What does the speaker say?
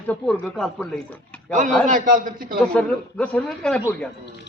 पोरग काल पडलं इथं. आणलं नाही काल तर चिखला. घसरलं घसरलं का नाही पोरगी आता?